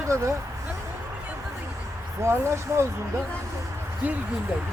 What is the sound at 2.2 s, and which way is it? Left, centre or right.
Speech, right.